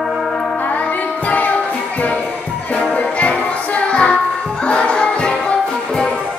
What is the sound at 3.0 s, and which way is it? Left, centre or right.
Music, left.